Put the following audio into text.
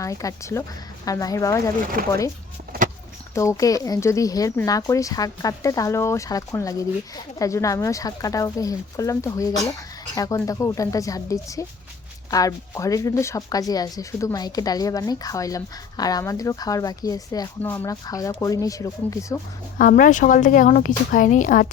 মাই কাটছিল, আর মাহির বাবা যাবে একটু পরে। তো ওকে যদি হেল্প না করি শাক কাটতে তাহলে ও সারাক্ষণ লাগিয়ে দিবে, তাই জন্য আমিও শাক কাটা ওকে হেল্প করলাম, তো হয়ে গেল। এখন দেখো উঠানটা ঝাড় দিচ্ছি, আর ঘরের কিন্তু সব কাজে আছে, শুধু মাইকে ডালিয়া বানিয়ে খাওয়াইলাম। আর আমাদেরও খাওয়ার বাকি আছে, এখনও আমরা খাওয়া দাওয়া করিনি সেরকম কিছু। আমরা সকাল থেকে এখনও কিছু খাইনি। আর।